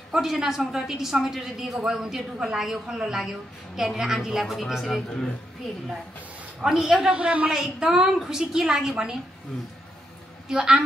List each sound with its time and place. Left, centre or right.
0.1 s a woman's voice: centre
6.6 s a woman's voice: centre
6.9 s a man's voice: centre
7.5 s a woman's voice: centre
10.5 s a woman's voice: centre